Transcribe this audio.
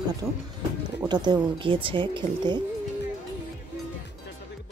তো ওটাতেও গিয়েছে খেলতে।